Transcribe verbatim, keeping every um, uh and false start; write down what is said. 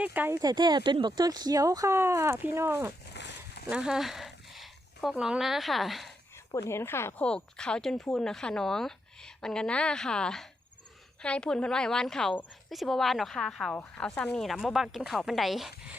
ไกลแท้ๆเป็นบักถั่วเขียวค่ะ พี่น้อง นะคะ โคกน้องนาค่ะ ปุ่นเห็นค่ะ โคกเขาจนพูนนะคะน้องมันกันหน้าค่ะ ให้พุ่นเพิ่นว่าให้ว่านเขาคือสิบ่ว่านดอกค่ะเขาเอาซ้ำนี่ล่ะบ่บักกินเขาปานใด